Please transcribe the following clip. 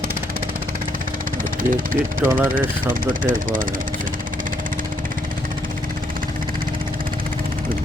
এটি একটি ট্রলারের শব্দ টের পাওয়া যাচ্ছে।